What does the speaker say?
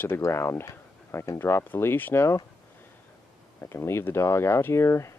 To the ground. I can drop the leash now. I can leave the dog out here.